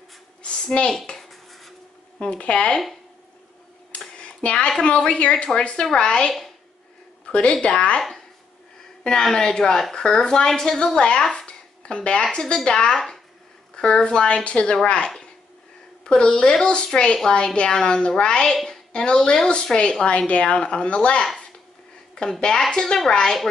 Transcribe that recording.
Snake. Okay. Now I come over here towards the right, put a dot, and I'm going to draw a curved line to the left, come back to the dot, curved line to the right. Put a little straight line down on the right and a little straight line down on the left. Come back to the right. We're